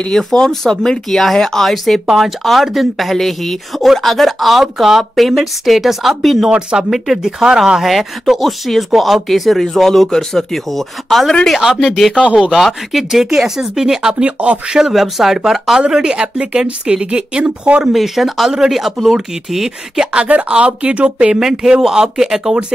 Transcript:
लिए form submit किया है आज से 5-8 दिन पहले ही, और अगर आपका पेमेंट स्टेटस अब भी not submitted दिखा रहा है तो उस चीज को आप कैसे रिजॉल्व कर सकते हो। ऑलरेडी आपने देखा होगा कि जेकेएसएसबी ने अपनी ऑफिशियल वेबसाइट पर ऑलरेडी एप्लीकेंट्स के लिए information already upload की थी कि अगर आपकी जो पेमेंट है वो आपके अकाउंट से।